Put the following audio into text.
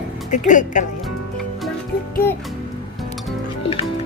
กึกกึกอะไรอะ มันกึกกึก